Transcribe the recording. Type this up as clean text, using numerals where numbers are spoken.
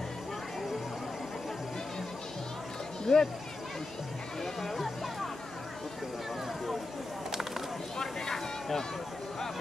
Good. Yeah.